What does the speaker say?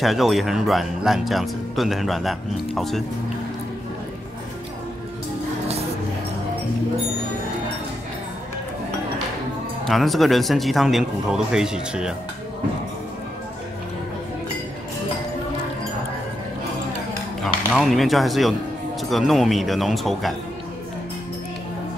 起来肉也很软烂，这样子炖得很软烂，好吃。啊，那这个人参鸡汤连骨头都可以一起吃啊。啊，然后里面就还是有这个糯米的浓稠感。